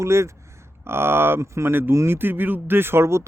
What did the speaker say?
মানে দুর্নীতির বিরুদ্ধে সর্বত্র।